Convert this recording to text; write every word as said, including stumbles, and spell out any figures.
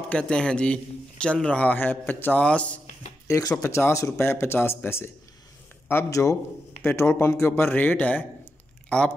कहते हैं जी चल रहा है पचास एक सौ पचास रुपये पचास पैसे। अब जो पेट्रोल पंप के ऊपर रेट है आप।